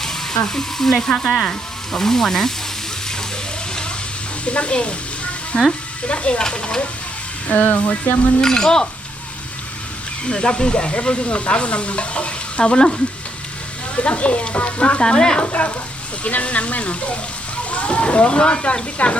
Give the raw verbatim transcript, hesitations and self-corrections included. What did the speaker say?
อ่ะ เลยพักอ่ะผมหัวนะ กินน้ำเอ ฮะ กินน้ำเอแบบเป็นหัว เออหัวเจียมเงินเงินเนี่ย โอ้ รับดูแก่ให้พวกคุณตาบนำ เอาบ่ลง กินน้ำเอนะคะ กัน กินน้ำน้ำแม่เนาะ ของว่าจานพิการ